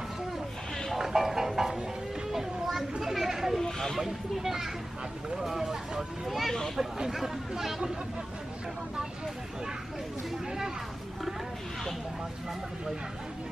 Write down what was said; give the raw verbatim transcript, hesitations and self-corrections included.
អាមិញអាធ្វើឲ្យឲ្យជាបានតតចាំប្រហែលឆ្នាំមកវិញ។